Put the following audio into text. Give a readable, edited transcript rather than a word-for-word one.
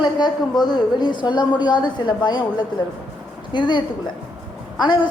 கேட்கும்போது வெளியே சொல்ல முடியாத சில பயம் உள்ளத்தில் இருக்கும், இருதயத்துக்குள்ளே. ஆனால் இவர்